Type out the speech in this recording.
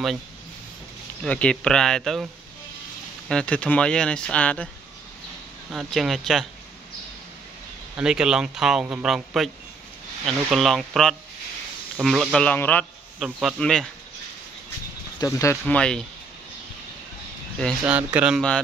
មិញវាគេប្រែទៅធ្វើថ្មីនេះស្អាតស្អាតជាងអាចាស់អានេះកន្លងថោងសម្រងពេជ្រអានោះកន្លងប្រត់កន្លងរត់រំពត់មាសទៅធ្វើថ្មីរាងស្អាតក្រិនបាទ។